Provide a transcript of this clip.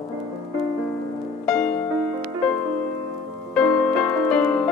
(no speech)